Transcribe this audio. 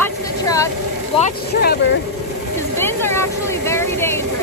Watch the truck, watch Trevor, because bends are actually very dangerous.